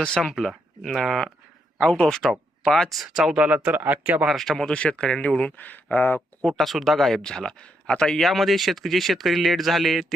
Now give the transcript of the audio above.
संपलं, out of stock. 5/14ला तर अख्ख्या महाराष्ट्रामधून शेतकऱ्यांनी निवडून कोटासुद्धा गायब झाला. आता यामध्ये जे शेतकरी लेट झाले ते.